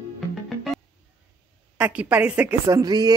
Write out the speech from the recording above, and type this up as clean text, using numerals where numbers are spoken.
Aquí parece que sonríe.